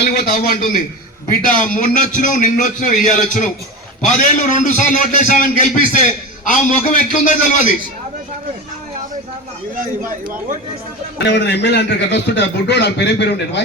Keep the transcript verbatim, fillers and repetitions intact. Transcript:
పోతే అవ్వ అంటుంది, బిడ్డ మొన్నొచ్చినావు, నిన్నొచ్చినావు, ఇయ్యాలొచ్చినావు, పదేళ్ళు రెండు సార్లు ఓట్లేసామని గెలిపిస్తే ఆ ముఖం ఎట్లుందో తెలియదు. ఎవడైనా ఎమ్మెల్యే అంటే గట్ట వస్తుంటే ఆ బుడ్డోడు, ఆ పేరేం పేరు ఉండే.